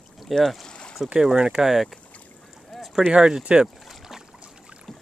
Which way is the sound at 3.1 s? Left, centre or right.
Centre.